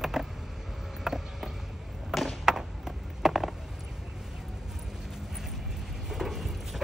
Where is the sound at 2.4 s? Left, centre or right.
Centre.